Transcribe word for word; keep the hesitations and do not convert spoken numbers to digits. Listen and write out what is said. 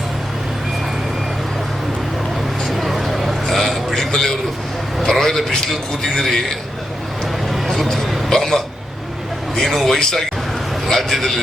ಬಿಳಿಮಲೆಯವರು ಪರವಾಗಿಲ್ಲ, ಬಿಸಿಲು ಕೂತಿದ್ದೀರಿ, ಕೂತ್ ಬಾಮ. ನೀನು ವಯಸ್ಸಾಗಿ ರಾಜ್ಯದಲ್ಲಿ.